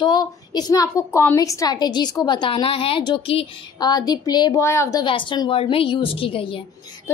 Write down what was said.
तो इसमें आपको कॉमिक स्ट्रैटेजीज को बताना है जो कि the Playboy of the Western World में यूज़ की गई है। तो।